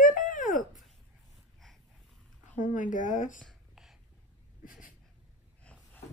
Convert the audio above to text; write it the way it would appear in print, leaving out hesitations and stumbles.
Get up. Oh my gosh.